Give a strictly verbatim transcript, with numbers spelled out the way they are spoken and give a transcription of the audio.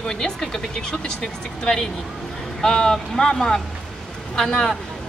Несколько таких шуточных стихотворений. Мама, она